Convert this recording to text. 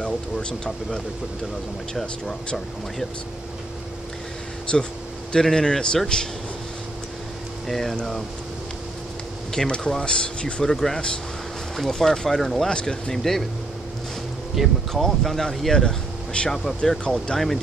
Belt or some type of other equipment that I was on my chest, or sorry, on my hips. So did an internet search and came across a few photographs from a firefighter in Alaska named David. Gave him a call and found out he had a shop up there called Diamond.